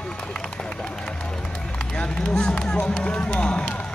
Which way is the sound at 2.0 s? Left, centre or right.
Left.